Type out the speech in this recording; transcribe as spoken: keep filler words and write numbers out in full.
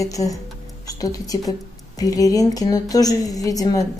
Это что-то типа пелеринки, но тоже, видимо,